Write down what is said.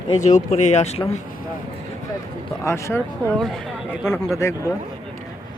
এই যে উপরে আসলাম, তো আসার পর এখন আমরা দেখব।